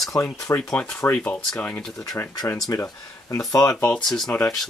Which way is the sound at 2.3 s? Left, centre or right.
Left.